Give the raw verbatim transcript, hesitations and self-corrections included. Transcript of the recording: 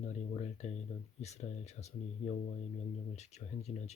날이 오랄 때에는 이스라엘 자손이 여호와의 명령을 지켜 행진하지.